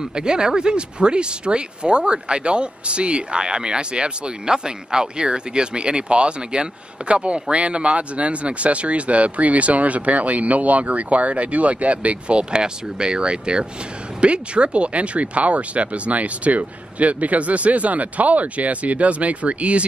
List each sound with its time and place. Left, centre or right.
0.0 s speech: right